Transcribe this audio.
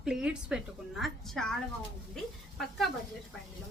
Pleats పెట్టుకున్నా చాలా బాగుంటుంది. పక్కా బడ్జెట్ ఫ్రెండ్లీలో.